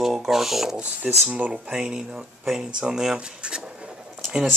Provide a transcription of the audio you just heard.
Little gargoyles. Did some little paintings on them. And it's